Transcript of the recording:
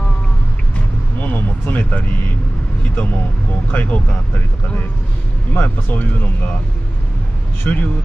物も詰めたり、人もこう開放感あったりとかで、今やっぱそういうのが主流。